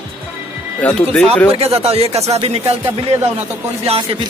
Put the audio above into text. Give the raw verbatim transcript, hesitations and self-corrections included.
या तो देख रहे हो करके जाता हूँ, ये कचरा भी निकाल के भी ले जाओ ना तो कोई भी आके फिर।